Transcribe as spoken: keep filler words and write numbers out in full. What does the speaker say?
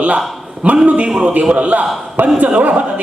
ಅಲ್ಲ, ಮಣ್ಣು ದೇವರು ದೇವರಲ್ಲ, ಪಂಚಲೋಹದ.